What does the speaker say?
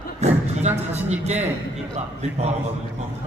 가장 자신 있게 립밤. 립밤, 나도 립밤.